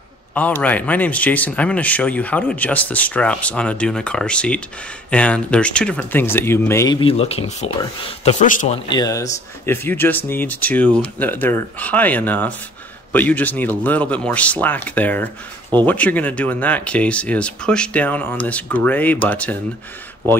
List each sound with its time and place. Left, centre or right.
0.3 s speech: centre; by 8.7 s left
8.8 s speech: centre